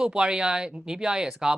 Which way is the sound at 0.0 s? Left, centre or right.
Right.